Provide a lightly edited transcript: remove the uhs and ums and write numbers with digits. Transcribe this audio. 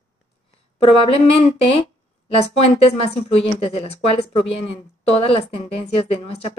Probablemente las fuentes más influyentes de las cuales provienen todas las tendencias de nuestra